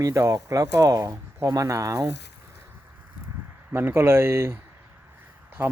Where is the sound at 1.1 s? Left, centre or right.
Right.